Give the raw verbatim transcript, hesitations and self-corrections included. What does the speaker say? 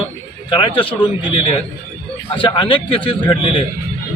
करायचे सोडून दिलेले आहेत. अशा अनेक केसेस घडलेले आहेत.